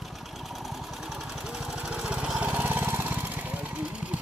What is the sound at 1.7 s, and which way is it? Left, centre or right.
Lawn mower, centre.